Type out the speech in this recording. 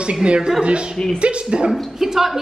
Signature dish. Teach them. He taught me.